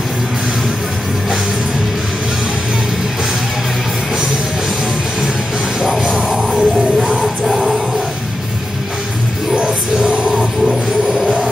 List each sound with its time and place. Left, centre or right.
5.9 s music: centre
9.6 s music: right
10.6 s a sound: centre